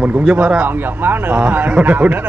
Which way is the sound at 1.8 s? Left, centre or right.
Right.